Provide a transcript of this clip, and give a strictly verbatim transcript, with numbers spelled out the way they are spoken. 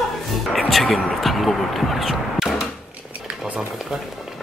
액체 괴물에 담궈볼 때 말이죠. 버섯 색깔?